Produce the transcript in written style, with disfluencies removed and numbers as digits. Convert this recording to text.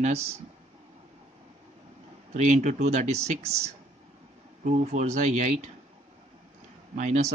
Minus 3 into 2, that is 6, 2 4 is 8, minus.